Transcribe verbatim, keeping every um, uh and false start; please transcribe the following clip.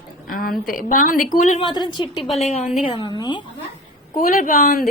ఆ, అంతే బాగుంది. కూలర్ మాత్రం చిట్టి భలేగా ఉంది కదా మమ్మీ, కూలర్ బాగుంది.